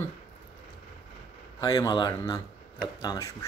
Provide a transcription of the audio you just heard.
Poemalarından da danışmışdım.